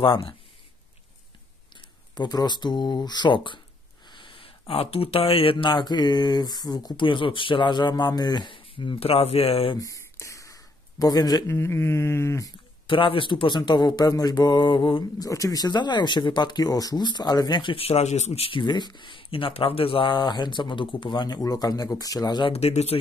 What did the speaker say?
Po prostu szok. A tutaj jednak kupując od pszczelarza mamy prawie, powiem, że prawie stuprocentową pewność, bo oczywiście zdarzają się wypadki oszustw, ale większość pszczelarzy jest uczciwych i naprawdę zachęcam do kupowania u lokalnego pszczelarza. Gdyby coś